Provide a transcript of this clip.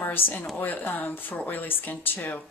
In oil, for oily skin too.